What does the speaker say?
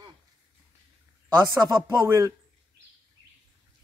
Asafa Powell.